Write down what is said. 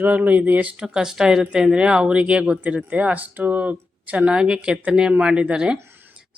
ನಿಜವಾಗ್ಲೂ ಇದು ಎಷ್ಟು ಕಷ್ಟ ಇರುತ್ತೆ ಅಂದರೆ ಅವರಿಗೆ ಗೊತ್ತಿರುತ್ತೆ. ಅಷ್ಟು ಚೆನ್ನಾಗಿ ಕೆತ್ತನೆ ಮಾಡಿದ್ದಾರೆ.